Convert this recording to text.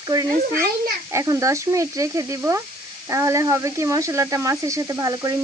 করে নিছি। এখন 10 মিনিট রেখে দিব, তাহলে হবে কি মশলাটা মাছের সাথে ভালো করে।